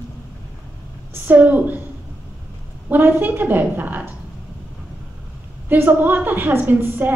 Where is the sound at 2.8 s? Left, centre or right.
Right.